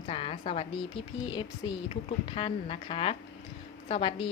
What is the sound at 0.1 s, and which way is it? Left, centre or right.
A woman's voice, centre.